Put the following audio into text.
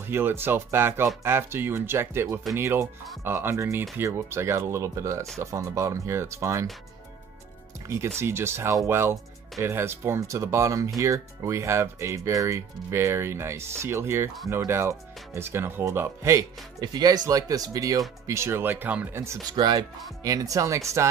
Heal itself back up after you inject it with a needle underneath here. Whoops, I got a little bit of that stuff on the bottom here. That's fine. You can see just how well it has formed to the bottom here. We have a very, very nice seal here. No doubt it's gonna hold up. Hey, if you guys like this video, be sure to like, comment, and subscribe. And until next time.